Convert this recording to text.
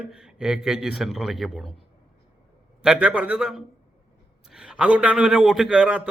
AKG സെൻറ്ററിലേക്ക് പോകണം. നേരത്തെ പറഞ്ഞതാണ്. അതുകൊണ്ടാണ് ഇവരെ വോട്ട് കയറാത്തത്.